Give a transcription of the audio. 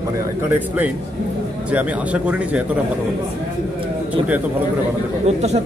মানে I can't explain যে আমি আশা করিনি যে এতটা ভালো হবে, ছবিটা এত ভালো করে বানাতে পারবো। প্রত্যাশার।